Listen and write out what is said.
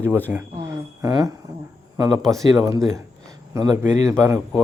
போச்சுங்க. நல்லா பசியில் வந்து நல்லா பெரிய பாருங்கள்.